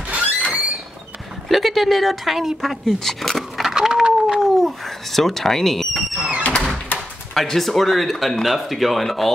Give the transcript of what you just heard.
Look at the little tiny package. Oh, so tiny. I just ordered enough to go in all